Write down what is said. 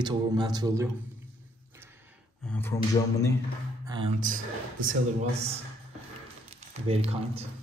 Over Meltvalue from Germany, and the seller was very kind.